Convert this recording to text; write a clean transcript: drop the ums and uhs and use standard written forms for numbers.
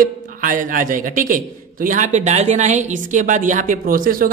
आ जाएगा, ठीक है। तो यहाँ पे डाल देना है। इसके बाद यहाँ पे प्रोसेस होगा।